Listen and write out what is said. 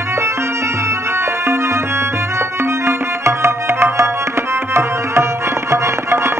(no speech)